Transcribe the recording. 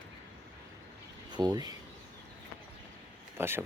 ফুল। পাশাপাশি।